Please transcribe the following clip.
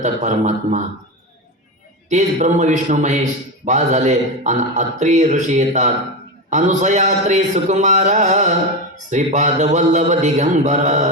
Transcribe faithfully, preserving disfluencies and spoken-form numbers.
परमात्मा. तेच ब्रह्म, विष्णू, महेश बाळ झाले आणि अत्री ऋषी येतात. अनुसयात्री सुकुमारा, श्रीपाद वल्लभ दिगंबरा.